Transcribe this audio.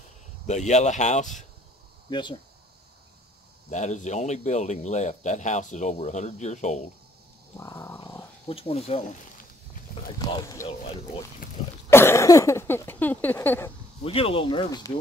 The yellow house. Yes, sir. That is the only building left. That house is over 100 years old. Wow. Which one is that one? I call it yellow. I don't know what you guys call it. We get a little nervous doing.